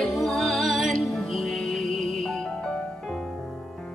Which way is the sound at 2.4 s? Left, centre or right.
Centre.